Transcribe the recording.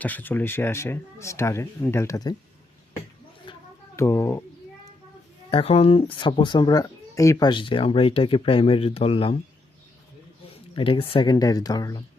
440-এ আসে স্টারে, ডেল্টাতে। তো এখন সাপোজ আমরা এই পাশ দিয়ে আমরা এটাকে প্রাইমারি ধরলাম, এটাকে সেকেন্ডারি ধরলাম।